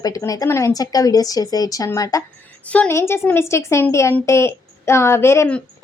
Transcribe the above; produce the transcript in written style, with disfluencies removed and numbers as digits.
పెట్టుకుని అయితే మనం ఎంచక్కా వీడియోస్ చేసేయచ్చు అనమాట. సో నేను చేసిన మిస్టేక్స్ ఏంటి అంటే వేరే.